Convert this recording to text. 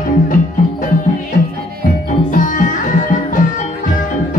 (no speech)